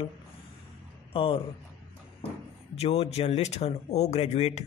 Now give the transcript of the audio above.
اور جو جرنلسٹ ہن، اوہ گریجویٹ۔